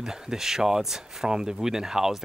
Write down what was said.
The shards from the wooden house.